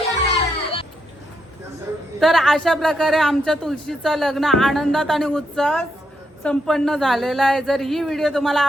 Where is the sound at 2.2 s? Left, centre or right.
Centre.